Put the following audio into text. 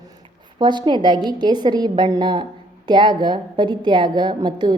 ಫಸ್ಟ್ನೇದಾಗಿ ಕೇಸರಿ ಬಣ್ಣ ತ್ಯಾಗ, ಪರಿತ್ಯಾಗ ಮತ್ತು.